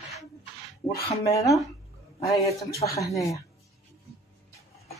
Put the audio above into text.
والخماره هاهي تنتفخ هنايا.